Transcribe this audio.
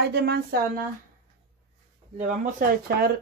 De manzana le vamos a echar.